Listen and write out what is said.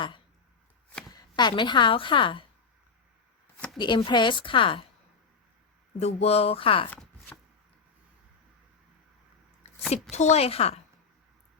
แปดไม้เท้าค่ะ The Empress ค่ะ The World ค่ะ10ถ้วยค่ะ